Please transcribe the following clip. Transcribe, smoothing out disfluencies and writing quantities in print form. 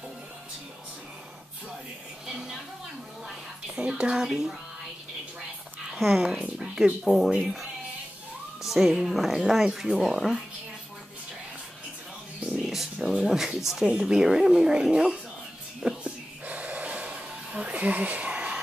Only on TLC. Friday. The number one rule I have is Hey, Dobby. Hey, good boy. Saving my life, you are. Yes, the only one who could stand to be around me right now. Okay.